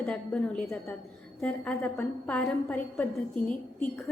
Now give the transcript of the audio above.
पदार्थ बनवले जातात. तर आज आपण पारंपरिक पद्धतीने तिखट.